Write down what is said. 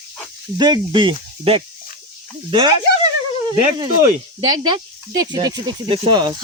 দেখবি, দেখ দেখ দেখ তুই। দেখ দেখ, দেখছি দেখছি দেখছি। দেখছস?